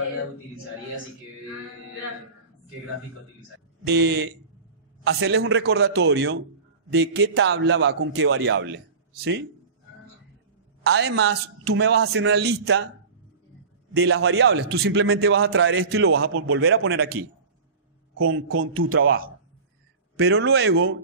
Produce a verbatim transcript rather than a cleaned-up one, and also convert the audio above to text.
Utilizarías y qué, qué gráfica utilizarías? De hacerles un recordatorio de qué tabla va con qué variable, ¿sí? Además, tú me vas a hacer una lista de las variables. Tú simplemente vas a traer esto y lo vas a volver a poner aquí con, con tu trabajo. Pero luego